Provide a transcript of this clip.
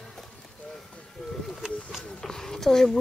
Takže.